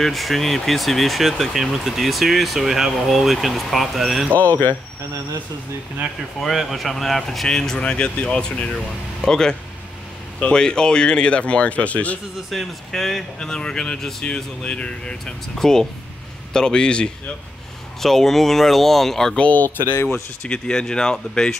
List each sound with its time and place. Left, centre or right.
0.0 s speech: centre
4.4 s speech: left
6.4 s speech: centre; by 12.2 s left
12.4 s speech: centre
15.5 s speech: centre
18.0 s speech: centre
19.3 s speech: left